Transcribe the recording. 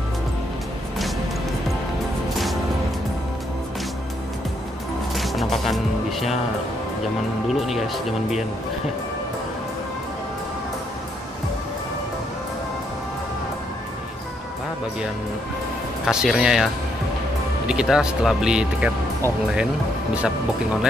Penampakan bisnya zaman dulu nih guys, zaman bien. Apa bagian kasirnya ya. Jadi kita setelah beli tiket online, bisa booking online.